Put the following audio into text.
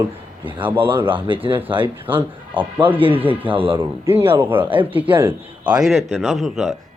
Cenab-ı Allah'ın rahmetine sahip çıkan aptal gerizekalılar olun. Dünyalık olarak eftiklenin. Ahirette nasılsa.